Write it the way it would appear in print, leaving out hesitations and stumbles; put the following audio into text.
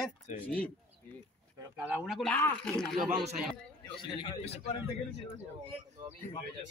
Sí. Pero cada una con ¡ah! Vamos allá.